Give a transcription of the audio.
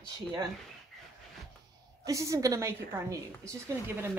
Here. This isn't going to make it brand new. It's just going to give it a